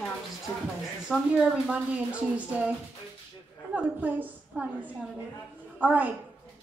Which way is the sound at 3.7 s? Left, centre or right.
Centre.